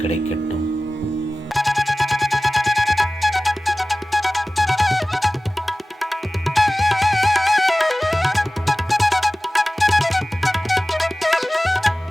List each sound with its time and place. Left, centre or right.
1.5 s music: centre